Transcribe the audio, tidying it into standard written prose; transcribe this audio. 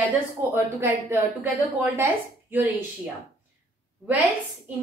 Together called as Eurasia. Welds.